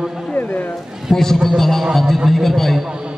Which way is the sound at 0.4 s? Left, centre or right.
Left.